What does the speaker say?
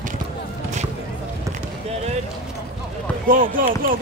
Go, go, go.